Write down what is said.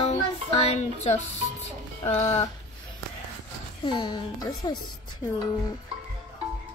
I'm just, this is too.